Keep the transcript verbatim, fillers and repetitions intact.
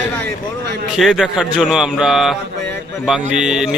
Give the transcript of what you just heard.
খেয়ে দেখার জন্য আমরা বাঙ্গি।